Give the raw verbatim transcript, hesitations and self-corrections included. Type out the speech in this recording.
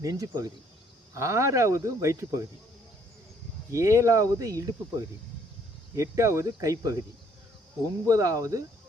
நெஞ்சு பகுதி, ஆறாவது வயிற்று பகுதி, ஏழாவது இடுப்பு பகுதி, எட்டாவது கைப்பகுதி, ஒன்பதாவது.